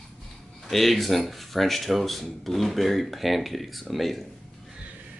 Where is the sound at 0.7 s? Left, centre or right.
Centre.